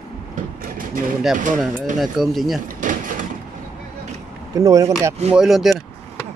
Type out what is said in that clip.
Nồi còn đẹp luôn này, đây này cơm chính nha. Cái nồi nó còn đẹp mỗi luôn tiên.